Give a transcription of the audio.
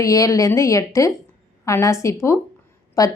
7லேருந்து 8 அனாசிப்பூ, 10.